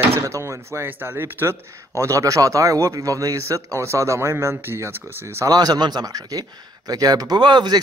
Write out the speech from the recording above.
Tu sais, mettons, une fois installé, puis tout, on drop le char à terre, whoop, il va venir ici, on le sort de même, man, puis en tout cas, ça a l'air ça de même, ça marche, ok? Fait que, je peux pas vous.